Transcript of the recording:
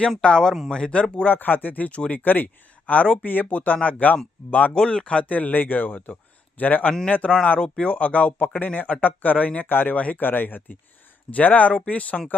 Tower Mahidharpura ખાતેથી ચોરી કરી આરોપીએ પોતાના ગામ બાગોલ ખાતે લઈ ગયો હતો, જ્યારે અન્ય ત્રણ આરોપીઓ અગાઉ પકડીને અટક કરીને કાર્યવાહી કરાઈ હતી. જ્યારે આરોપી શંકર.